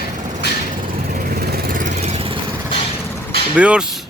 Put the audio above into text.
Viewers.